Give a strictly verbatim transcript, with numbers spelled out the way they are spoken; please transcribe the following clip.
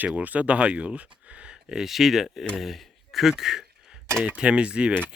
Olursa daha iyi olur. E, şeyde e, kök e, temizliği ve